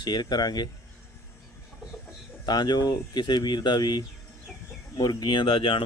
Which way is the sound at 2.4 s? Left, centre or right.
Left.